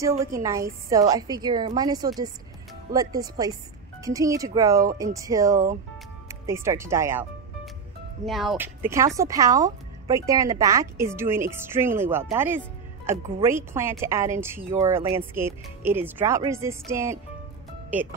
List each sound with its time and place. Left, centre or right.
0.2 s speech: centre
8.3 s speech: centre